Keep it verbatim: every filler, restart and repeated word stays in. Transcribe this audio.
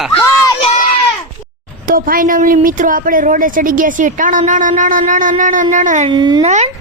તો ફાઇનલી મિત્રો, આપણે રોડે ચડી ગયા છીએ. ટાણા નાણા નાણા નાણા નાણા નાણા નાણ.